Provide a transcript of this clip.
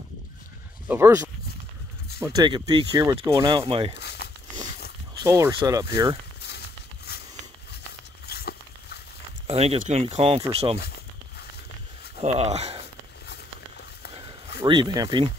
So first, I'm going to take a peek here what's going on with my solar setup here. I think it's going to be calling for some revamping.